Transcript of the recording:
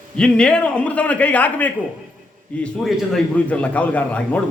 ಇನ್ನೇನು ಅಮೃತವನ್ನು ಕೈಗೆ ಹಾಕಬೇಕು. ಈ ಸೂರ್ಯಚಂದ್ರ ಇಬ್ಬರು ಇದ್ರಲ್ಲ ಕಾವಲುಗಾರರು, ಹಾಗೆ.